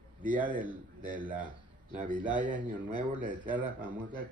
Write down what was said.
Día de la Navidad y Año Nuevo, le decía la famosa.